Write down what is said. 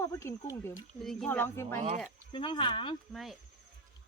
พ่อไปกินกุ้งเดี๋ยวพ่อลองชิมไป กินทั้งหาง ไม่